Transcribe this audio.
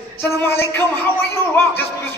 Assalamu alaikum, how are you? Wow. Just because